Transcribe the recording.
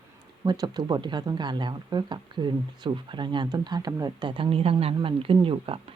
เมื่อจบทุกบทที่เขาต้องการแล้ว ก็กลับคืนสู่พลังงานต้นธาตุกำเนิด แต่ทั้งนี้ทั้งนั้นมันขึ้นอยู่กับ